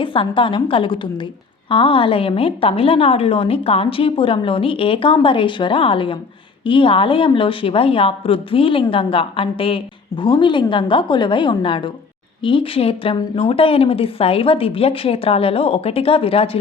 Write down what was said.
సంతానం కలుగుతుంది. ఆ ఆలయమే తమిళనాడులోని కాంచీపురంలోని ఏకాంబరేశ్వర ఆలయం. ఈ ఆలయంలో శివయ్య పృథ్వీలింగంగా అంటే భూమిలింగంగా కొలువై ఉన్నాడు. ఈ క్షేత్రం 108 శైవ దివ్యక్షేత్రాలలో ఒకటిగా.